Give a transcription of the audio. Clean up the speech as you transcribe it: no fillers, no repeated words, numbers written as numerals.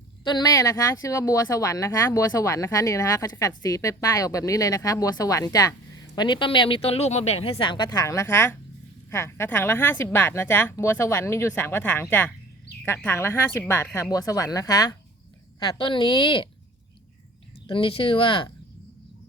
ต้นแม่นะคะ ชื่อว่าบัวสวรรค์นะคะ บัวสวรรค์นะคะนี่นะคะเขาจะกัดสีไปป้ายออกแบบนี้เลยนะคะ บัวสวรรค์จ้ะวันนี้ป้าแมวมีต้นลูกมาแบ่งให้3กระถางนะคะ ค่ะ กระถางละ50 บาทนะจ๊ะบัวสวรรค์มีอยู่3กระถางจ้ะ กระถางละ50 บาทค่ะ บัวสวรรค์นะคะ ค่ะต้นนี้ชื่อว่า